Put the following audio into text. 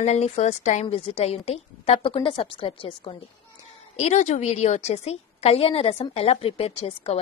ఛానల్ని first time visit అయి ఉంటే తప్పకుండా సబ్స్క్రైబ్ చేసుకోండి. ఈరోజు వీడియో వచ్చేసి కళ్యాణ రసం ఎలా ప్రిపేర్ చేసుకోవాలి.